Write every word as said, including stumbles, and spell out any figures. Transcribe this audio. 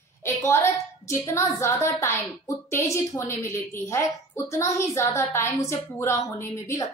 एक औरत जितना ज्यादा टाइम उत्तेजित होने में लेती है, उतना ही ज्यादा टाइम उसे पूरा होने में भी लगता है।